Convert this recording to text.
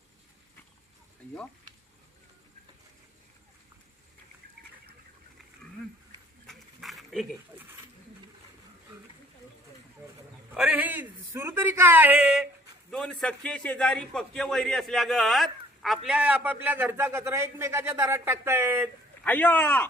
अय्यो. ठीक आहे. अरे, हे सुरू तरी काय आहे? दोन सख्खे शेजारी पक्के वैरी असल्यागत आपल्या आपापल्या घरचा कचरा एकमेकाच्या दारात टाकतायत. अय्यो.